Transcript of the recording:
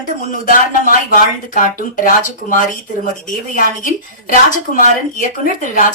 முன் உதாரணமாய் வாழ்ந்து காட்டும் ராஜகுமாரி திருமதி தேவயானியின் ராஜகுமாரன் இயக்குனர் திரு.